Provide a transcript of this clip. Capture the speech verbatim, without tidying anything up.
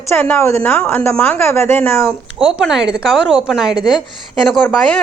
வச்சா என்ன ஆகுதுன்னா, அந்த மாங்காய் விதை நான் ஓப்பன் ஆகிடுது, கவர் ஓப்பன் ஆகிடுது. எனக்கு ஒரு பயம்.